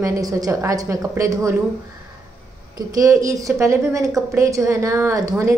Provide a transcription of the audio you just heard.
मैंने सोचा आज मैं कपड़े धो लूँ, क्योंकि इससे पहले भी मैंने कपड़े जो है ना धोने।